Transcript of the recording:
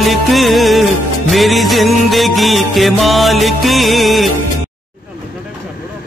मेरी जिंदगी के मालिक।